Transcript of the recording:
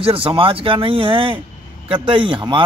गुर्जर समाज का नहीं है, कतई हमारा।